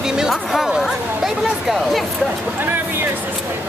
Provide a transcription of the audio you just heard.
Music Awards. Baby, let's go. Let's go. I know every year it's this way.